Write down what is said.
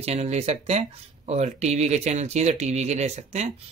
Channel ले सकते हैं, और टीवी के चैनल चाहिए तो टीवी के ले सकते हैं।